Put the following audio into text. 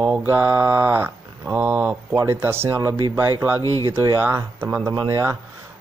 Semoga kualitasnya lebih baik lagi gitu ya teman-teman ya.